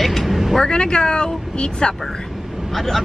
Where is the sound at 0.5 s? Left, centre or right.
Left.